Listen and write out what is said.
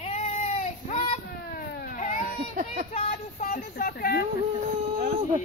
Hey, komm! Hey, Greta, du faule Socke! Juhu.